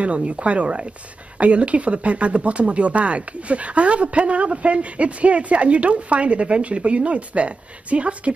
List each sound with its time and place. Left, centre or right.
0.0 s speech: right